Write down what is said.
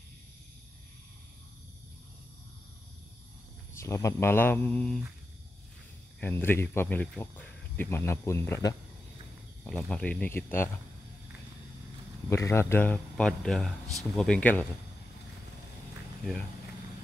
Selamat malam Hendri Family Vlog dimanapun berada. Malam hari ini kita berada pada sebuah bengkel ya.